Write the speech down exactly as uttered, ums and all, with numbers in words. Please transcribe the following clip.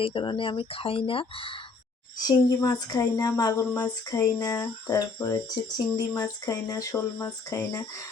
এই কারণে আমি খাই না। শিঙ্গি মাছ খাই না, মাগুর মাছ খাই না, তারপর হচ্ছে চিংড়ি মাছ খাই না, শোল মাছ খাই না।